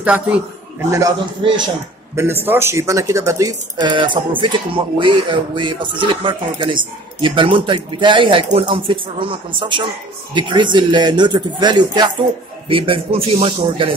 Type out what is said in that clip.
بتاعتي ان ال adulteration بال starch، يبقى أنا كده بضيف saprophytic و pathogenic microorganism، يبقى المنتج بتاعي هيكون unfit for human consumption، decrease ال nutritive value بتاعته، بيبقى يكون فيه microorganism.